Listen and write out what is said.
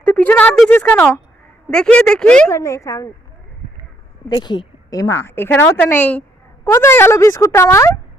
তুই পিছনে হাত দিচ্ছিস কেন? দেখি দেখি দেখি। এমা, এখানেও তো নেই। কোথায় গেল বিস্কুটটা আমার?